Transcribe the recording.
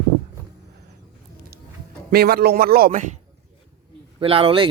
มีวัดลงวัดรอบไหม เวลาเราเร่ง